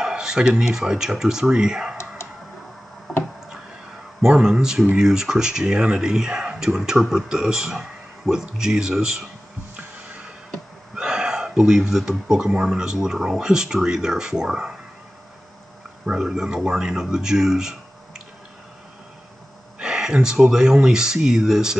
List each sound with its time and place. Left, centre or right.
0.0 s speech: centre
4.2 s speech: centre
9.8 s music: centre
11.0 s speech: centre
16.1 s speech: centre
19.8 s speech: centre